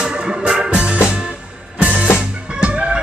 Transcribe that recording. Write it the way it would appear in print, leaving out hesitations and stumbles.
(no speech)